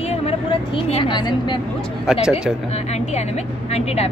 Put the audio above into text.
ये हमारा पूरा थीम है आनंदमय भोज। अच्छा। Anti anaemic anti.